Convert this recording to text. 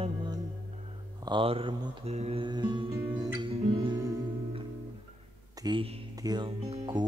Armutöö. Tihti on.